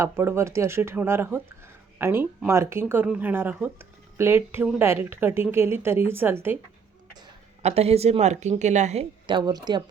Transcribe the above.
कापडवरती अशी ठेवणार आहोत आणि मार्किंग करून घेणार आहोत. प्लेट ठेवून डायरेक्ट कटिंग केली तरीही चालते. आता हे जे मार्किंग केलं आहे त्यावरती आपण.